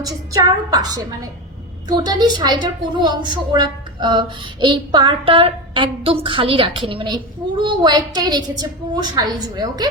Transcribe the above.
হচ্ছে চারপাশে, মানে টোটালি শাড়িটার কোনো অংশ ওরা এই পাড়টার একদম খালি রাখেনি, মানে এই পুরো হোয়াইটটাই রেখেছে পুরো শাড়ি জুড়ে। ওকে।